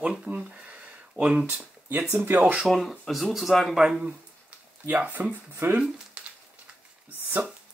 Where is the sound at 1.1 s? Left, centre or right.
Right.